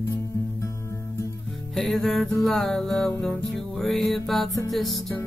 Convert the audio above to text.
Hey there, Delilah, don't you worry about the distance.